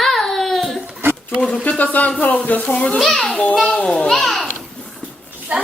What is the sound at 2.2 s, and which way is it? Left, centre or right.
Speech, left.